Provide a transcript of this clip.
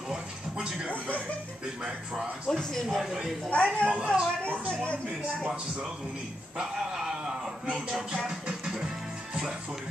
What you got in the bag? Big Mac, fries. What's in there that they like? I don't know. What is it First one that you like? miss, watches the other one eat. No jump shot. Flat-footed.